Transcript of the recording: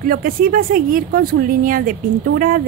Lo que sí va a seguir con su línea de pintura.